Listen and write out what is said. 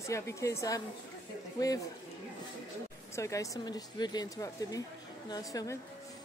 Yeah, because with... Sorry guys, someone just rudely interrupted me when I was filming.